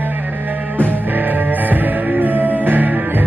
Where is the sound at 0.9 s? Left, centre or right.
Right.